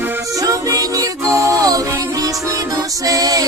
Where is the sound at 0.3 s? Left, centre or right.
Right.